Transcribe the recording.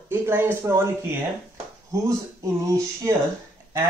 एक लाइन इसमें और लिखी है, whose initial